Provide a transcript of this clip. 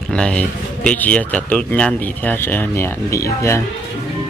Này bây giờ cho tôi nhăn đi theo sẽ nhẹ đi theo.